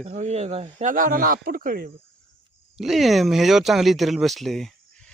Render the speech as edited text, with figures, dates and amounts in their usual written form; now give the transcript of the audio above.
हो, ये नाही. या झाडाला आपुट कळी आहे बघ. लय ह्याच्यावर चांगली इतरेल बसले.